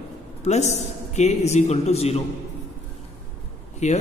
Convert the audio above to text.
plus k is equal to 0. Here.